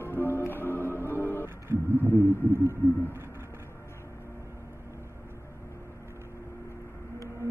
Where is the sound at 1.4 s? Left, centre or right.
Right.